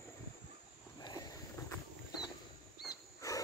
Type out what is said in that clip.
(no speech)